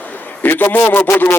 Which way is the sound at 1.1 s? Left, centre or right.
Left.